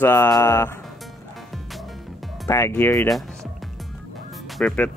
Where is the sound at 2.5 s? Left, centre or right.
Centre.